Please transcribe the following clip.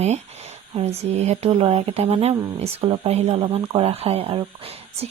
আৰু যিহেতু ল'ৰাকেইটা মানে স্কুলৰ পৰা আহিলে অলপমান কৰা খায় আৰু।